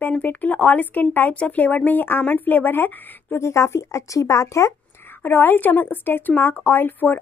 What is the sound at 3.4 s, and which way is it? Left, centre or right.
Speech, left.